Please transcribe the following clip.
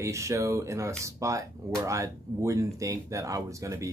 A show in a spot where I wouldn't think that I was going to be.